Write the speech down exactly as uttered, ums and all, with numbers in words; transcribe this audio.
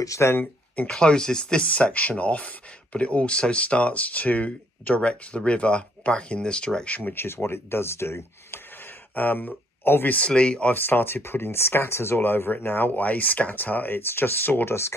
Which then encloses this section off, but it also starts to direct the river back in this direction, which is what it does do. Um, obviously, I've started putting scatters all over it now, or a scatter. It's just sawdust.